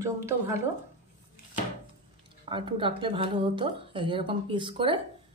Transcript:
জমতো ভালো, আর একটু রাখলে ভালো হতো। এরকম পিস করে।